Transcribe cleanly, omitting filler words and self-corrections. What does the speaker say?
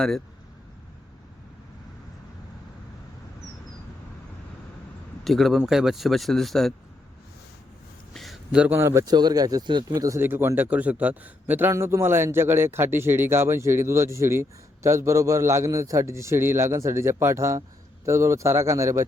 आहेत. तिकडे पण काही बच्चे बच्चे दिसत आहेत. जर कोणाला बच्चे वगैरे घ्यायचे असतील तर तुम्ही तसं देखील कॉन्टॅक्ट करू शकतात. मित्रांनो, तुम्हाला यांच्याकडे खाटी शेळी, गाभण शेळी, दुधाची शेळी, त्याचबरोबर लागण्यासाठीची शेळी, लागणसाठीच्या पाठा, त्याचबरोबर चारा खाणारे बच्चे.